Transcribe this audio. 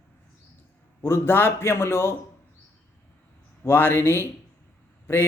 వృద్ధాప్యములో వారిని.